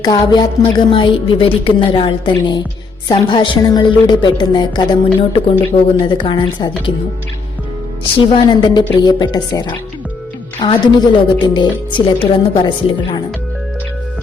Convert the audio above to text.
കാവ്യാത്മകമായി വിവരിക്കുന്ന ഒരാൾ തന്നെ സംഭാഷണങ്ങളിലൂടെ പെട്ടെന്ന് കഥ മുന്നോട്ട് കൊണ്ടുപോകുന്നത് കാണാൻ സാധിക്കുന്നു. ശിവാനന്ദന്റെ പ്രിയപ്പെട്ട സെറ ആധുനിക ലോകത്തിന്റെ ചില തുറന്നു പറച്ചിലുകളാണ്.